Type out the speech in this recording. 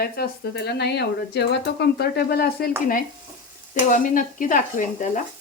असतं, त्याला नाही आवडत. जेव्हा तो कम्फर्टेबल असेल की नाही, तेव्हा मी नक्की दाखवेन त्याला.